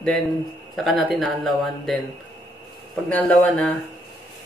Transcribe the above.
Then, saka natin naanlawan. Then, pag naanlawan na,